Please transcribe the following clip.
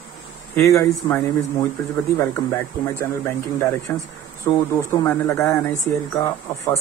Hey guys, my name is Mohit Prajapati, welcome back to my channel Banking Directions. So दोस्तों, मैंने लगाया NICL का first.